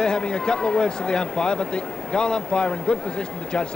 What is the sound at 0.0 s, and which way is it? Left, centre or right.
Speech, left.